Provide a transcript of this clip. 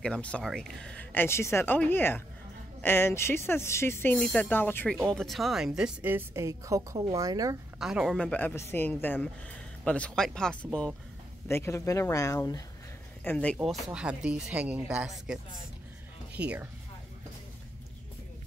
I'm sorry. And she said, oh yeah. And she says she's seen these at Dollar Tree all the time. This is a Cocoliner. I don't remember ever seeing them, but it's quite possible they could have been around. And they also have these hanging baskets here.